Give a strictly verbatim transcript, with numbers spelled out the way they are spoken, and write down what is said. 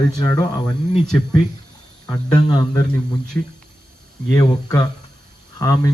ఇచ్చినాడో అవన్నీ చెప్పి అడ్డంగా అందరినీ ముంచి ఏ ఒక్క హామీ.